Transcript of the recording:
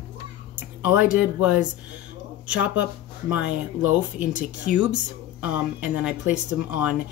All I did was chop up my loaf into cubes, and then I placed them on